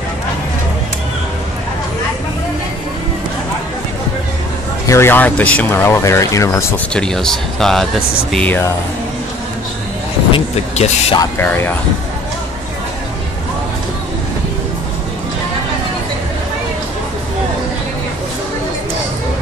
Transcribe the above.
Here we are at the Schindler Elevator at Universal Studios. This is the, I think the gift shop area.